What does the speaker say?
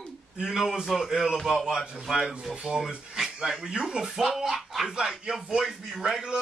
You know what's so ill about watching Vital's performance? Like when you perform, it's like your voice be regular.